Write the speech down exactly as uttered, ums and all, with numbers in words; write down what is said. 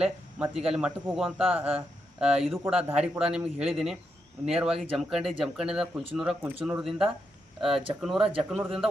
ಮತ್ತು ಈಗ ಅಲ್ಲಿ ಮಠಕ್ಕೆ ಹೋಗುವಂಥ ಆ, ಆ, ಇದು ಕೂಡ ದಾರಿ ಕೂಡ ನಿಮ್ಗೆ ಹೇಳಿದ್ದೀನಿ. ನೇರವಾಗಿ ಜಮಖಂಡಿ, ಜಮಖಂಡಿಂದ ಕುಂಚನೂರ, ಕುಂಚನೂರದಿಂದ ಆ, ಜಕನೂರ, ಜಕನೂರದಿಂದ.